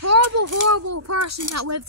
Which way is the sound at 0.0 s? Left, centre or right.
Right.